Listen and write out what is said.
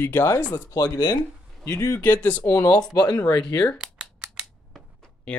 You guys, let's plug it in. You do get this on-off button right here. And